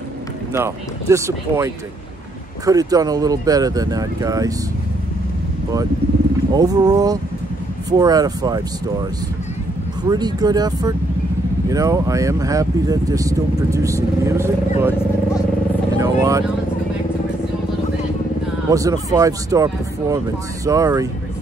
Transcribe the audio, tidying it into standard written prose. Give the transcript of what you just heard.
No, disappointing. Could have done a little better than that, guys. But overall, 4 out of 5 stars. Pretty good effort. You know, I am happy that they're still producing music, but you know what? Wasn't a 5-star performance. Sorry.